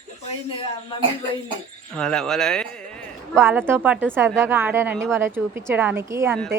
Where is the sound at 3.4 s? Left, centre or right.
Centre.